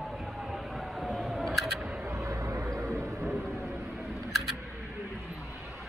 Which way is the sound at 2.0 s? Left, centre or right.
Right.